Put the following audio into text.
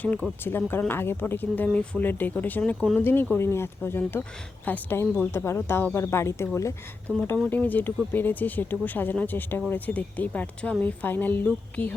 করছিলাম, কারণ আগে পরে কিন্তু আমি ফুলের ডেকোরেশন মানে কোনো দিনই করিনি আজ পর্যন্ত, ফার্স্ট টাইম বলতে পারো, তাও আবার বাড়িতে বলে। তো মোটামুটি আমি যেটুকু পেরেছি সেটুকু সাজানোর চেষ্টা করেছি, দেখতেই পারছো আমি ফাইনাল লুক কী।